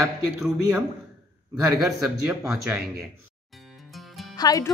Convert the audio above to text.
App के through भी हम घर घर सब्जियां पहुंचाएंगे।